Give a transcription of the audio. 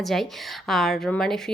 যায়। আর মানে।